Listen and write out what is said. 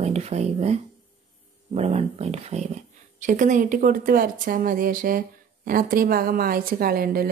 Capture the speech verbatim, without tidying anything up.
Point five, ഇവിടെ one point five. ശരിക്കും നീട്ടി കൊടുത്ത് വരച്ചാൽ മതി, പക്ഷേ ഞാൻ അത്രയും ഭാഗം മായ്ച്ച് കളയണ്ടല്ലോ.